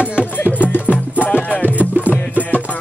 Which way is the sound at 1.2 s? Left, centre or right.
Left.